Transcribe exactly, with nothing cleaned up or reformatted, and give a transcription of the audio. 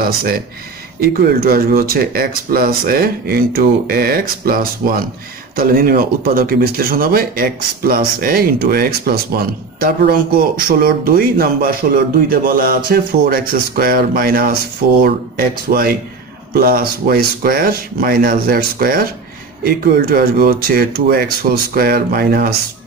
Plus a equal to আসবে হচ্ছে x plus a into x plus one. তাহলে নির্ণয় উৎপাদকের বিশ্লেষণ হবে x plus a into x plus one. তারপর অঙ্ক ষোলোর দুই, নাম্বার ষোলোর দুইতে বলা আছে four x square minus four x y plus y square minus z square equal to আসবে হচ্ছে two x whole square minus.